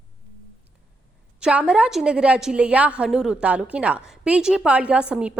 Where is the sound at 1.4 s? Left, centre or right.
Centre.